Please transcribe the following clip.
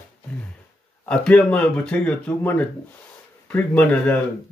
Apia mana buchek yo chuk mana prik mana da.